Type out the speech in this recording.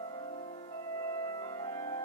(no speech)